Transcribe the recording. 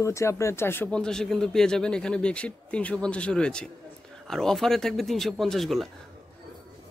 হচ্ছে আপনার 450-এ কিন্তু পেয়ে যাবেন। এখানে বেডশিট 350-এ রয়েছে, আর অফারে থাকবে 350 গোলা।